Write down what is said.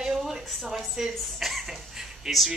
You're all excited. It's